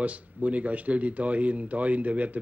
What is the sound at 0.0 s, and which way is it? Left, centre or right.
Speech, right.